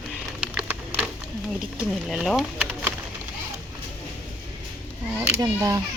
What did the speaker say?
ഇരിക്കുന്നില്ലല്ലോ. ഇതെന്താ?